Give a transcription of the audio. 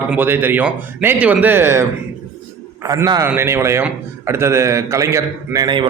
பார்க்கும்போதே தெரியும். நேற்று வந்து அண்ணா நினைவாலயம், அடுத்தது கலைஞர் நினைவு.